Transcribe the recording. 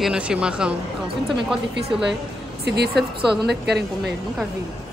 No chimarrão. Sinto também quão difícil é decidir 7 pessoas onde é que querem comer. Nunca vi.